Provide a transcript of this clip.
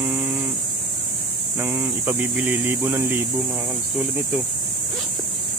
Ng ipabibili, libo ng libo mga kalods. Tulad nito.